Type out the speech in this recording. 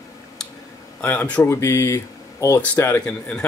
I'm sure we'd be all ecstatic and